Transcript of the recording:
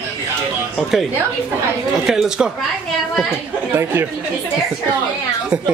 Okay. Okay, let's go. Right now, Thank you. It's their turn now.